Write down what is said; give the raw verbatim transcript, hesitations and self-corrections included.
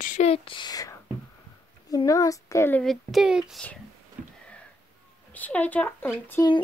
Din astea le vedeți. Și aici îmi țin.